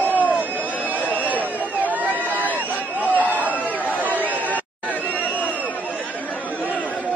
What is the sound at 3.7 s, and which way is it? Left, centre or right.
Chatter, left.